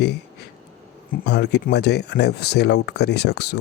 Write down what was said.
માર્કેટમાં જઈ અને સેલ આઉટ કરી શકશું.